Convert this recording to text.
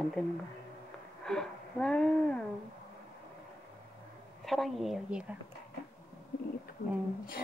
만드는 거. 와, 사랑이에요, 얘가.